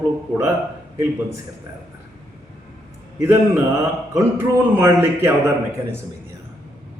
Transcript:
ಕೂಡ ಇಲ್ಲಿ ಬಂದು ಸೇರ್ತಾ ಇರ್ತಾರೆ. ಇದನ್ನು ಕಂಟ್ರೋಲ್ ಮಾಡಲಿಕ್ಕೆ ಯಾವ್ದಾದ್ರು ಮೆಕ್ಯಾನಿಸಮ್ ಇದೆಯಾ?